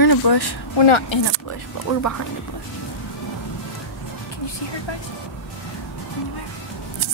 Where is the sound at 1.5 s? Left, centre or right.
Left.